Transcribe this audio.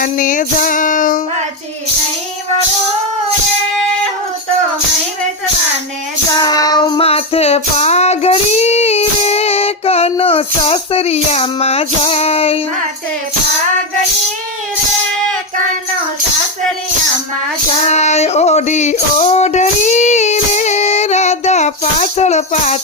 ને જાઉં. પાછી નહીં વળું રે, હું તો મહી વેચવાને જાઉં. માથે પાઘડી રે, કનો સાસરિયામાં જાય. માથે પાઘડી રે, કાનો સાસરિયામાં જાય. ઓઢી ઓઢણી રે, રાધા પાછળ પાછળ.